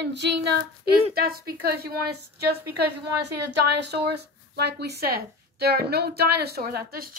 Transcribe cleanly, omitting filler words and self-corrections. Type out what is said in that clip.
And Gina, that's because you want to, just because you want to see the dinosaurs? Like we said, there are no dinosaurs at this.